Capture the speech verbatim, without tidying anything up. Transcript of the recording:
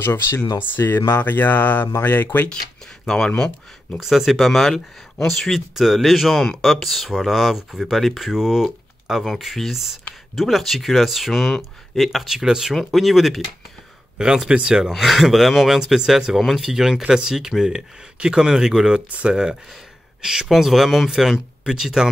Of Shield, non, c'est Maria, Maria et Quake, normalement. Donc ça, c'est pas mal. Ensuite, les jambes, hop, voilà, vous pouvez pas aller plus haut. Avant cuisse, double articulation et articulation au niveau des pieds. Rien de spécial, hein. Vraiment rien de spécial. C'est vraiment une figurine classique, mais qui est quand même rigolote. Ça- Je pense vraiment me faire une petite armée.